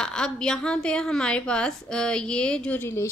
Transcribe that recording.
अब यहाँ पे हमारे पास ये जो रिलेशन।